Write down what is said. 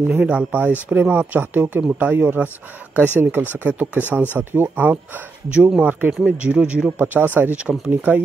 नहीं डाल पाए स्प्रे में, आप चाहते हो कि मोटाई और रस कैसे निकल सके, तो किसान साथियों आप जो मार्केट में 0050 आयरिज कंपनी का।